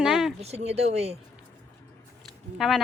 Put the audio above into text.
Na. Gusto niyo daw eh. Tama na.